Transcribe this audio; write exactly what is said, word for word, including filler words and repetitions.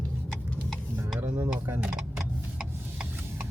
പിന്നെ വേറെ ഒന്നും നോക്കാനില്ല.